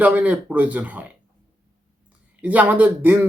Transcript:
ভিটামিনের প্রয়োজন হয়। এই যে আমাদের দিন